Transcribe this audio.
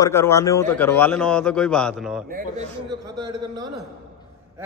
करवाने हो तो करवा लेना, हो तो कोई बात ना हो। नेट बैंकिंग जो खाता ऐड करना हो ना।